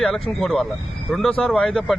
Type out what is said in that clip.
Election code వల్ల. రెండోసారి వాయిదా.